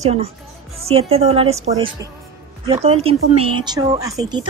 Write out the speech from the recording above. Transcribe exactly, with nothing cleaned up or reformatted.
Siete dólares por este. Yo todo el tiempo me echo aceitito.